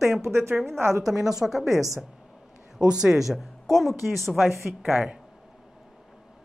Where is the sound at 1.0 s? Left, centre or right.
Centre.